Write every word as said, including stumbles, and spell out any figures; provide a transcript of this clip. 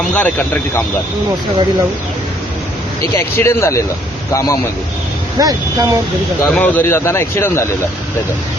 कामगार आहे, कंत्राटी कामगार. दोन वाजता गाडी लावू. एक ॲक्सिडेंट झालेला कामामध्ये. नाही, कामावर घरी जातो. कामावर घरी जाताना ॲक्सिडेंट झालेला त्याचा.